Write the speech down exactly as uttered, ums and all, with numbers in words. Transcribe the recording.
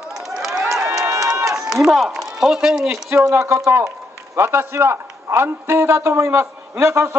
今、都政に必要なこと、私は安定だと思います。皆さん。